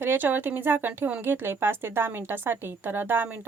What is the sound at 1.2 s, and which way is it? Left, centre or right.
A woman's voice, right.